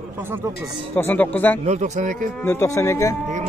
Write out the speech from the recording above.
99. 99-dan. 092. 092.